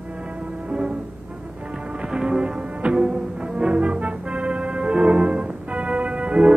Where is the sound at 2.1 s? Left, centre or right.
Centre.